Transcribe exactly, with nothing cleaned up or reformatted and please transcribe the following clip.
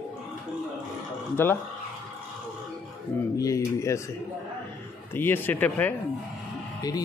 जला, ये भी ऐसे। तो ये सेटअप है। वेरी।